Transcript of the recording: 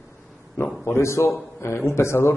No, por eso un pensador